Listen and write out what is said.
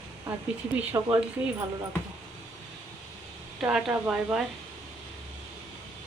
আর পৃথিবীর সকলকেই ভালো রাখো। Tata, bye bye.